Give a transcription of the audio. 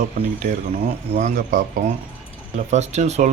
பண்ணிக்கிட்டே இருக்கணும். வாங்க பார்ப்போம். இதில் ஃபஸ்ட்டு சொல்ல.